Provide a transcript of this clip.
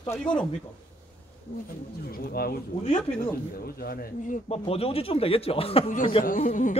자, 이거는 뭡니까? 아, 우주. 우주 옆에 있는 건 뭡니까? 우주 안에. 뭐 보조우주쯤 되겠죠. 보조우주.